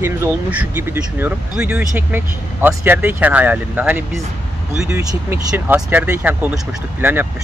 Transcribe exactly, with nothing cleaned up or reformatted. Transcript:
Olmuş gibi düşünüyorum. Bu videoyu çekmek askerdeyken hayalimde. Hani biz bu videoyu çekmek için askerdeyken konuşmuştuk, plan yapmıştık.